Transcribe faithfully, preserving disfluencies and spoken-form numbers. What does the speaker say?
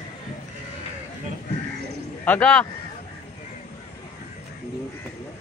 അക്കാ.